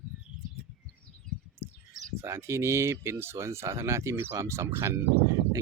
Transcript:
สถานที่นี้เป็นสวนสาธารณะที่มีความสำคัญใน